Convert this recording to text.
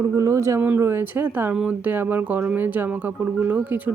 কাপড়গুলোও যেমন রয়েছে, তার মধ্যে আবার গরমের জামা কাপড়গুলোও কিছু।